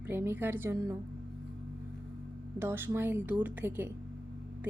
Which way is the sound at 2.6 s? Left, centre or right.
Centre.